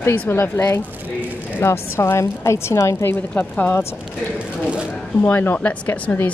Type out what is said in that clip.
These were lovely last time, 89p with a Clubcard. And why not? Let's get some of these.